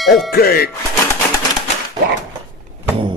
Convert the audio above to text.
Okay.